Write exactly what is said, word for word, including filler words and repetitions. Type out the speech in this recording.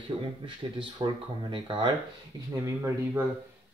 Hier unten steht, ist vollkommen egal. Ich nehme immer lieber